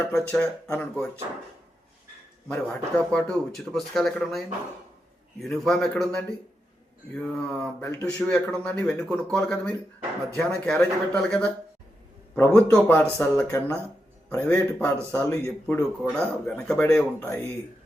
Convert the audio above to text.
కట్టొచ్చా అని అనుకోవచ్చు. మరి వాటితో పాటు ఉచిత పుస్తకాలు ఎక్కడ ఉన్నాయండి? యూనిఫామ్ ఎక్కడుందండి? బెల్ట్ షూ ఎక్కడుందండి? ఇవన్నీ కొనుక్కోవాలి కదా మీరు. మధ్యాహ్నం క్యారేజీ పెట్టాలి కదా. ప్రభుత్వ పాఠశాలల కన్నా ప్రైవేటు పాఠశాలలు ఎప్పుడూ కూడా వెనకబడే ఉంటాయి.